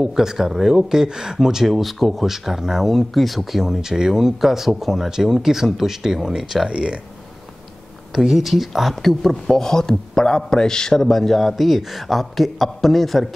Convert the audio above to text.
Focus कर रहे हो कि मुझे उसको खुश करना है, उनकी सुखी होनी चाहिए, उनका सुख होना चाहिए, उनकी संतुष्टि होनी चाहिए। तो ये चीज़ आपके ऊपर बहुत बड़ा प्रेशर बन जाती है, आपके अपने सर।